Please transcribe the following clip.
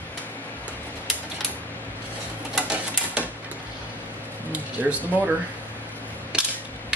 There's the motor.